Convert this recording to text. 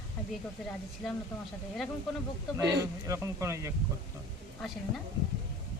আমি বিয়ে করতে রাজি ছিলাম না তোমার সাথে, এরকম কোনো বক্তব্য? না, এরকম কোনো ইয়ে করতো না। আসেনি না?